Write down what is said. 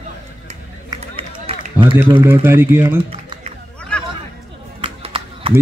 ആദ്യ ബോൾ ഡോട്ടായിരിക്കുകയാണ്.